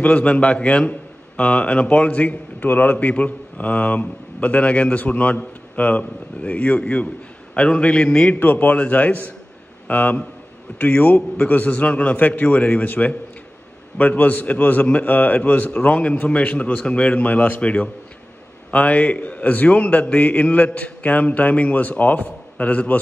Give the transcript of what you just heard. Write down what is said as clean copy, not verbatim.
People has been back again. An apology to a lot of people, but then again, this would not, I don't really need to apologize to you because it's not going to affect you in any which way. But it was wrong information that was conveyed in my last video. I assumed that the inlet cam timing was off, that is, it was